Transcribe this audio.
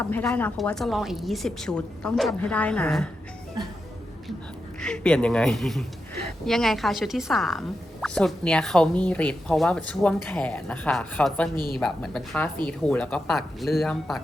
ำให้ได้นะ เพราะว่าจะลองอีก 20 ชุด ต้องจำให้ได้นะ เปลี่ยนยังไง ยังไงคะชุดที่ 3 ชุดเนี้ยเขามีฤทธิ์เพราะว่าช่วงแขนนะคะ เขาจะมีแบบเหมือนเป็นผ้าซีทูแล้วก็ปักเลื่อมปัก